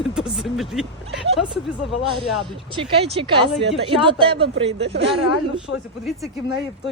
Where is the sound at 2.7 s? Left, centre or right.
Centre.